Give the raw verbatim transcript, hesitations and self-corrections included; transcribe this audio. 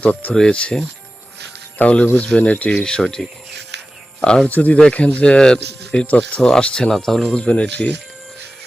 তথ্য রয়েছে, তাহলে বুঝবেন এটি সঠিক। আর যদি দেখেন যে এই তথ্য আসছে না, তাহলে বুঝবেন এটি।